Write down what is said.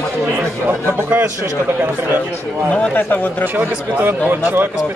Набухает шишка такая, например. Ну вот это вот Человек испытывает боль, человек испытывает.